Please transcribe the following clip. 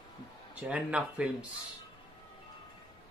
Jayanna films.